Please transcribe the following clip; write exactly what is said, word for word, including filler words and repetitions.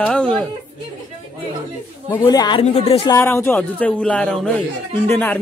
म भोलि आर्मीको ड्रेस लाएर आउँछु, हजुर चाहिँ ऊ लाएर आउनु है, इन्डियन आर्मी।